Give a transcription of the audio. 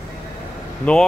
No.